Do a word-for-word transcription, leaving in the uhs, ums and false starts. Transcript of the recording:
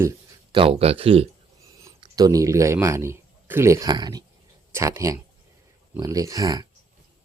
เก่าก็คือ ตัวนี้เลื้อยมานี่ คือเลขห้านี่ ชัดแห้งเหมือนเลขห้า